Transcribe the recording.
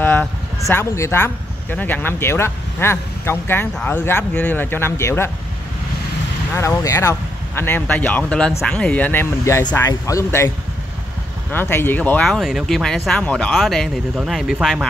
6 4 triệu 8 cho nó gần 5 triệu đó ha. Công cán thợ gáp kia là cho 5 triệu đó. Nó đâu có rẻ đâu. Anh em người ta dọn người ta lên sẵn thì anh em mình về xài khỏi tốn tiền. Nó thay vì cái bộ áo thì neo kim 206 màu đỏ đen thì thường thường nó hay bị phai màu.